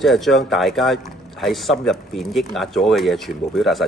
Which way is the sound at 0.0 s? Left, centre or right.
Centre.